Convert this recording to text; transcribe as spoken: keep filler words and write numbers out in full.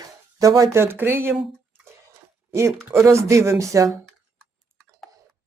Давайте відкриємо і роздивимося.